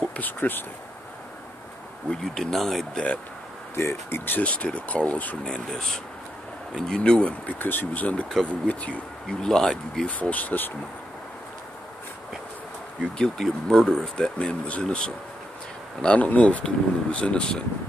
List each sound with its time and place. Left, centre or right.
0.1 s speech: left
2.0 s speech: centre
3.7 s speech: left
4.4 s speech: left
5.4 s speech: centre
7.0 s speech: centre
9.3 s speech: centre
10.0 s speech: left
13.2 s speech: centre